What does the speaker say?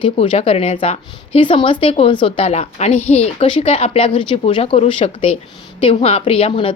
पूजा करण्याचा. ही समजते कोण स्वतःला आणि ही कशी काय आपल्या घरची पूजा करू शकते? तेव्हा प्रिया म्हणत.